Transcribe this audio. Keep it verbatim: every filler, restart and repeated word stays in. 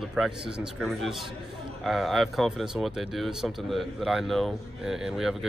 The practices and scrimmages, I, I have confidence in what they do. It's something that, that I know, and, and we have a good